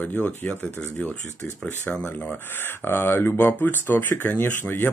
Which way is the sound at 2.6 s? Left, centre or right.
Left.